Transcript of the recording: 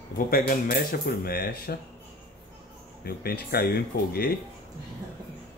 Eu vou pegando mecha por mecha. Meu pente caiu, empolguei.